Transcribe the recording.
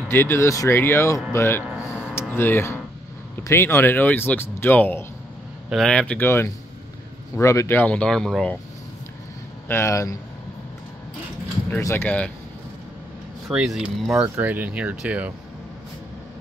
Did to this radio, but the paint on it always looks dull, and I have to go and rub it down with Armor All. And there's like a crazy mark right in here too.